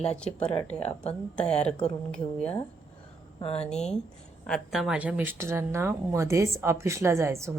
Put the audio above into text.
तेलाचे पराठे आपण तयार करून घेऊया. आणि आत्ता माझ्या मिस्टरांना मध्येच ऑफिसला जायचं.